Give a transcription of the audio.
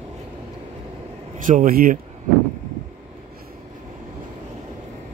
It's over here.